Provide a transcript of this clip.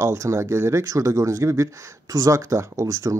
Altına gelerek şurada gördüğünüz gibi bir tuzak da oluşturmuş.